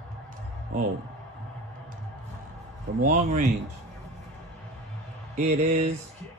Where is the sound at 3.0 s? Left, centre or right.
Centre.